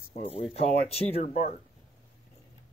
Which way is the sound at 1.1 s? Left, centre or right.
Left.